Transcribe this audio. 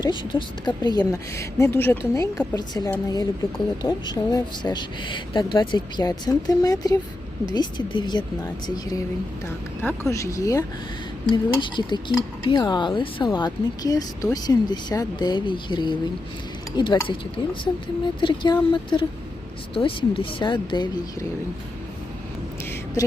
Речі, досить така приємна. Не дуже тоненька порцеляна, я люблю коли тонше, але все ж. Так, 25 см, 219 гривень. Так, також є невеличкі такі піали, салатники 179 гривень. І 21 см діаметр 179 гривень. До